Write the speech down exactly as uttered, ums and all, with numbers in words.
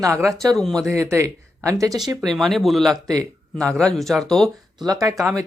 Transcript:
नागराजच्या रूममध्ये येते आणि त्याच्याशी प्रेमाने बोलू लागते. नागराज विचारतो, तुला काय काम आहे?